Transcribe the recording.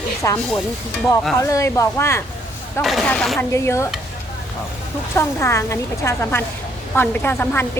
อีก3 หนบอกเขาเลยบอกว่าต้องประชาสัมพันธ์เยอะๆทุกช่องทางอันนี้ประชาสัมพันธ์อ่อนประชาสัมพันธ์